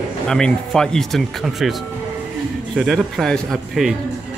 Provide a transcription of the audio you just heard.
I mean, Far Eastern countries. So that's the price I paid.